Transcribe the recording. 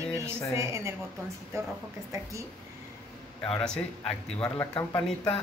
Suscribirse en el botoncito rojo que está aquí. Ahora sí, activar la campanita.